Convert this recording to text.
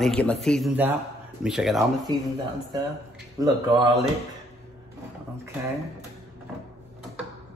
Need to get my seasons out. Make sure I got all my seasons out and stuff. A little garlic. Okay.